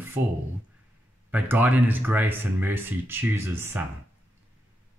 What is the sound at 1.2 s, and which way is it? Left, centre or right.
Speech, centre.